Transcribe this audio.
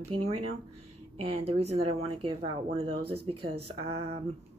Painting right now. And the reason that I want to give out one of those is because